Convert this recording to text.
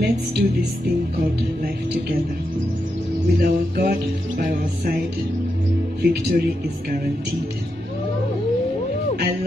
Let's do this thing called life together. With our God by our side, victory is guaranteed. I